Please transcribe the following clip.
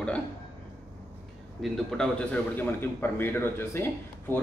కూడా. దీని దుప్పటా వచ్చేసేటప్పటికి మనకి పర్ మీటర్ వచ్చేసి 4.